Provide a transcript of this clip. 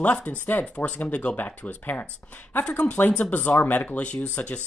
Left instead, forcing him to go back to his parents. After complaints of bizarre medical issues such as